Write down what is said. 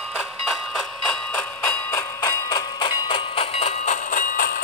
(no speech)